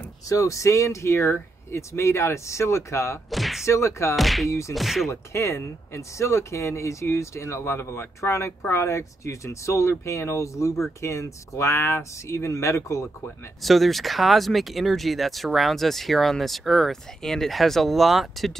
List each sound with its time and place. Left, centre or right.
0.3 s speech: left
3.3 s a sound: centre
3.6 s speech: left
4.2 s speech: centre
4.5 s speech: left
4.7 s speech: centre
5.1 s speech: left
13.6 s speech: centre